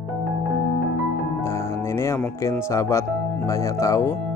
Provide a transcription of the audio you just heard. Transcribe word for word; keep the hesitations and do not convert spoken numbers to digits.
Dan ini yang mungkin sahabat banyak tahu.